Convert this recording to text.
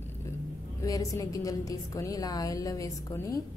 వేరుశనగ గింజలను తీసుకొని ఇలా ఆయిల్లో వేసుకొని.